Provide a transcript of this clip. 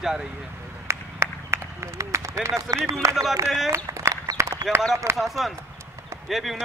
जा रही है। ये नक्सली भी उन्हें दबाते हैं, ये हमारा प्रशासन ये भी उन्हें।